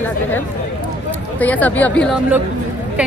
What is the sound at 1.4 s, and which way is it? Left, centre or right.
Speech, centre.